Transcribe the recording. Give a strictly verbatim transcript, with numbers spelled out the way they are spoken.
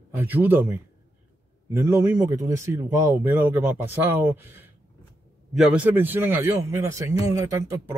Ayúdame. No es lo mismo que tú decir, wow, mira lo que me ha pasado. Y a veces mencionan a Dios, mira, Señor, hay tantos problemas.